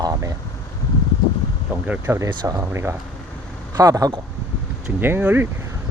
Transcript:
아멘. 종교를 통해서 우리가 화합하고 전쟁을.